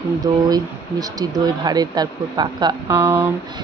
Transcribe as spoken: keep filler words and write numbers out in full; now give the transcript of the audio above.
দই, মিষ্টি দই ভাঁড়ের, তারপর পাকা আম।